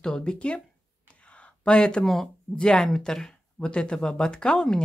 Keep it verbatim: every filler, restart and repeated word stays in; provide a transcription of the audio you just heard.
Столбики. Поэтому диаметр вот этого ободка у меня